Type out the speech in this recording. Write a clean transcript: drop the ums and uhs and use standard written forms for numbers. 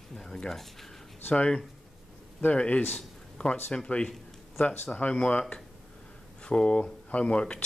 There we go. So there it is, quite simply. That's the homework for homework.